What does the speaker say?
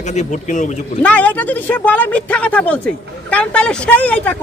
টাকা দিয়ে ভোট কেনার অভিযোগ করেছে। না, এটা যদি সে বলে মিথ্যা কথা বলছে, কারণ তাহলে সেই এইটা।